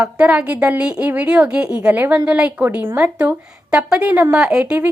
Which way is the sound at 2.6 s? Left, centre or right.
Right.